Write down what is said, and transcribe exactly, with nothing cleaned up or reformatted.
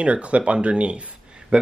Clip underneath.